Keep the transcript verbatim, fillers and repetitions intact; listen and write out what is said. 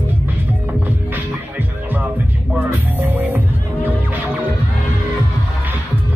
These niggas mouthing your words and you ain't.